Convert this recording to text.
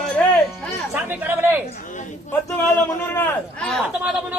சாமி கடவுளே. 10 மாதம் 300 நாள். 10 மாதம்.